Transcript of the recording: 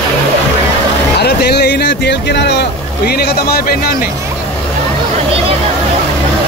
අර තෙල් එයින තෙල් කියන අර උයන එක තමයි පෙන්වන්නේ.